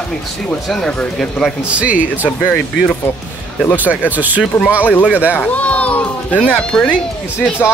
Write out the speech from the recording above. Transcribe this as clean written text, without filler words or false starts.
Let me see what's in there very good, but I can see it's a very beautiful, it looks like it's a super motley. Look at that. Whoa. Isn't that pretty? You see it's all